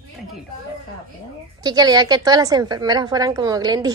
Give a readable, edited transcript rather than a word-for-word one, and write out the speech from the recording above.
Tranquilo. Qué calidad que todas las enfermeras fueran como Glendy.